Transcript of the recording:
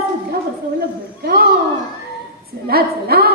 सुद्धा बसवलं बर का. चला चला.